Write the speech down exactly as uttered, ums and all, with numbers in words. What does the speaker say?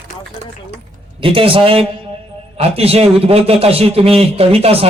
गीते साहेब, अतिशय उद्बोधक अशी तुम्ही कविता.